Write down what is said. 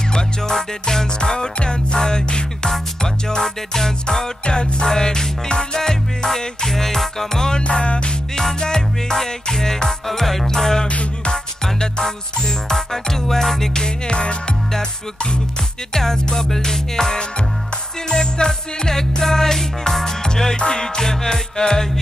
Watch out the dance crowd dancing. Watch out the dance crowd dancing. Feel like yeah, come on now. Feel like yeah, alright now. And the two split and two Heineken, that will keep the dance bubbling. Selector, selector, DJ, DJ.